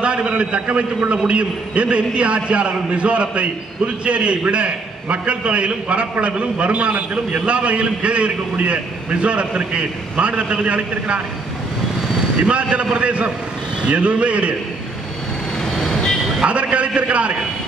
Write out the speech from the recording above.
இவர்களை தக்க வைத்துக் கொள்ள முடியும் என்று இந்திய ஆட்சியாளர்கள் மிசோரத்தை புதுச்சேரியை விட மக்கள் தொகையிலும் பரப்பளவிலும் வருமானத்திலும் எல்லா வகையிலும் கீழே இருக்கக்கூடிய மிசோரத்திற்கு மாநில தகுதி அளித்திருக்கிறார்கள். இமாச்சல பிரதேசம் எதுவுமே கிடையாது, அதற்கு அளித்திருக்கிறார்கள்.